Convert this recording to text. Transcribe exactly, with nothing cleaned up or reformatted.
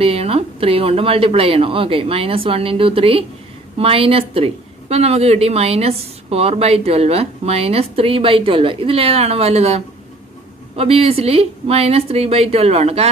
ചെയ്യണം ത്രീ കൊണ്ട് മൾട്ടിപ്ലൈ ചെയ്യണം okay minus one into three minus three ഇപ്പം നമുക്ക് കിട്ടി minus four by twelve minus three by twelve ഇതിലേതാണ് വലുത് obviously minus three by twelve ആണ്.